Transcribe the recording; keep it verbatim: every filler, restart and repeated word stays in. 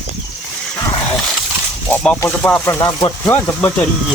ઓબા પર તો આપણે ના ગોઠ્યો જબ્બર ચડી.